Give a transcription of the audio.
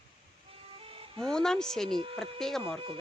മൂന്നാം ശനി പ്രത്യേകം ഓർക്കുക.